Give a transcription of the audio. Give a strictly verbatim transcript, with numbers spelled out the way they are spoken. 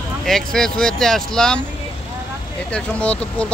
এক্সপ্রেসওয়েতে আসলাম, এটা সম্ভবত পূর্ব।